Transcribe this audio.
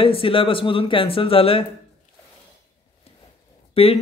सिलेबसमधून cancel झालं आहे. Page.